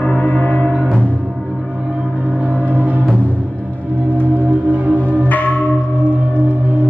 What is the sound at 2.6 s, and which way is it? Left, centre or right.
Music, right.